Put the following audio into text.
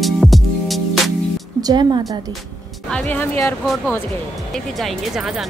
जय माता दी। अभी हम एयरपोर्ट पहुंच गए, फिर जाएंगे जहाँ जाना।